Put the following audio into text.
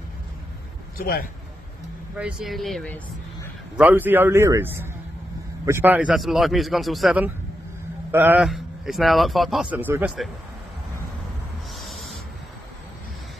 To where? Rosie O'Leary's. Rosie O'Leary's, which apparently has had some live music on till 7, but it's now like 5 past 7, so we've missed it.